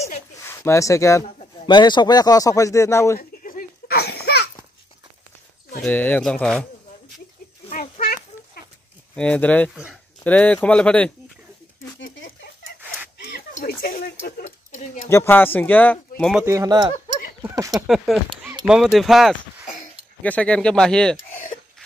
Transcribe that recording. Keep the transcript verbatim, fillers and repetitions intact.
Mai second. Mai sok pa ko sok pa de na wi. Re yang tong kha. Eh dre. Dre khomale phade. Ge first hingke Momoti hana. Momoti first. Ge second ke Mahi.